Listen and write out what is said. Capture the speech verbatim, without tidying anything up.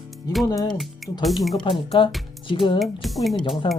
이거는 좀 덜 긴급하니까 지금 찍고 있는 영상.